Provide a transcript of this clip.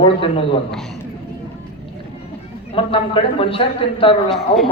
ತಿನ್ನೋದು ಅಂತ. ಮತ್ತು ನಮ್ಮ ಕಡೆ ಮನುಷ್ಯರು ತಿಂತಾರಲ್ಲ ಅವು.